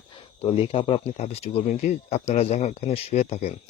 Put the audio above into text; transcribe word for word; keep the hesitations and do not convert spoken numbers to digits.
তো লিখে আবার আপনি তাবিজটি করবেন কি, আপনারা যেখানে শুয়ে থাকেন।